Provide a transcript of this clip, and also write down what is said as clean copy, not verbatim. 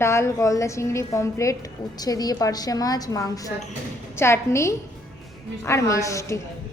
ডাল, গলদা চিংড়ি, পমফ্রেট, উচ্ছে দিয়ে পার্শে মাছ, মাংস, চাটনি আর মিষ্টি।